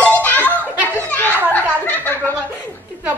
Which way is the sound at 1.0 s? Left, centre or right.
Left.